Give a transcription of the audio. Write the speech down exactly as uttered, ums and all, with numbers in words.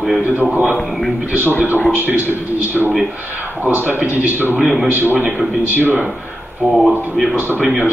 Где-то около пятисот, где-то около четырёхсот пятидесяти рублей. Около ста пятидесяти рублей мы сегодня компенсируем по, вот, я просто пример.